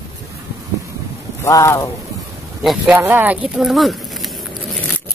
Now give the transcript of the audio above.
Wow, nyebrang lagi teman-teman.